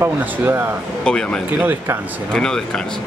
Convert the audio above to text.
Una ciudad obviamente que no descanse, ¿no? Que no descanse.